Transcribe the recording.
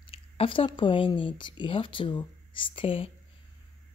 After pouring it, you have to stir.